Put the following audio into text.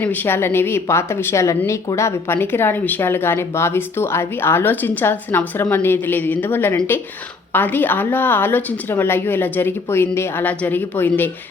విషయాలు అనేవి పాత విషయాలన్నీ కూడా అవి పనికిరాని విషయాలుగానే భావిస్తూ అవి ఆలోచించాల్సిన అవసరం అనేది లేదు. ఎందువల్లనంటే అది అలా ఆలోచించడం వల్ల అయ్యో ఇలా జరిగిపోయింది, అలా జరిగిపోయింది.